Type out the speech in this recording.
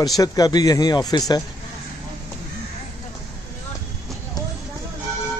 परिषद का भी यहीं ऑफिस है।